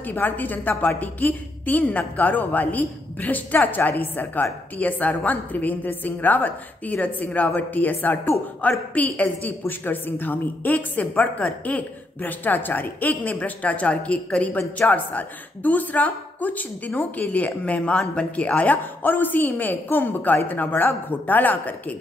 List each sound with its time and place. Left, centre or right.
0.0 s a woman's voice: left